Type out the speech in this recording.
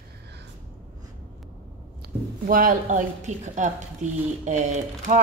While I pick up the